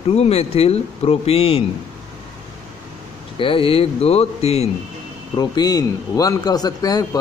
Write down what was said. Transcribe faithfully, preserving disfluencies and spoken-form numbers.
To methyl propene, ठीक है, एक दो तीन, प्रोपीन वन कह सकते हैं।